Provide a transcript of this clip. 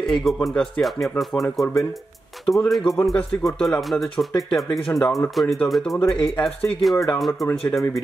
এই গোপন কাজটি আপনি আপনার ফোনে করবেন। তো বন্ধুরা, এই গোপন কাজটি করতে হলে আপনাদের ছোট্ট একটা অ্যাপ্লিকেশন ডাউনলোড করে নিতে হবে। তো বন্ধুরা, এই অ্যাপসটি কীভাবে ডাউনলোড করবেন সেটা আমি।